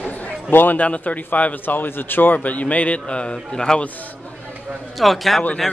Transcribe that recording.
Boiling down to 35, it's always a chore, but you made it. You know, how was camp and